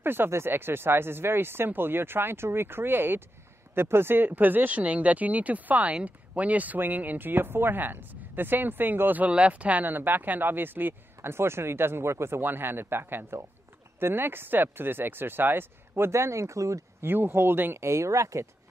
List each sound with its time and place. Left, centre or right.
0.0 s speech: right
9.3 s speech: right
12.4 s speech: right
17.0 s speech: right
17.7 s speech: right